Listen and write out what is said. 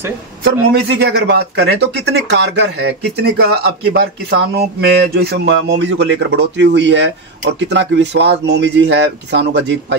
Sir मोमीजी की अगर बात करें तो कितने कारगर है, कितने का अब की बार किसानों में जो इस मोमीजी को लेकर बढ़ोतरी हुई है और कितना विश्वास मोमीजी है किसानों का जीत पाई?